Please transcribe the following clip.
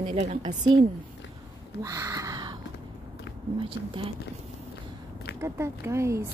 Nila ng asin. Wow! Imagine that. Look at that, guys.